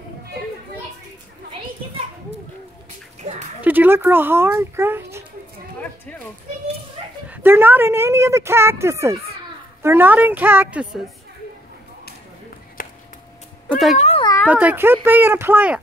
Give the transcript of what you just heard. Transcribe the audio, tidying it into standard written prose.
Did you look real hard, Gretch? I have too. They're not in any of the cactuses. They're not in cactuses. But they could be in a plant.